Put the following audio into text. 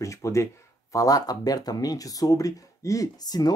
a gente poder falar abertamente sobre. E se não